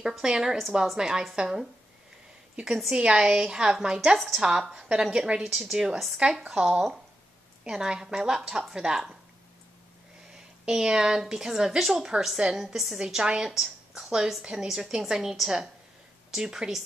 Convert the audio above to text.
Planner as well as my iPhone. You can see I have my desktop, but I'm getting ready to do a Skype call, and I have my laptop for that. And because I'm a visual person, this is a giant clothespin. These are things I need to do pretty